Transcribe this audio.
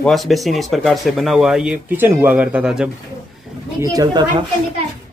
Wash basin इस प्रकार से बना हुआ है। ये किचन हुआ करता था जब ये चलता था।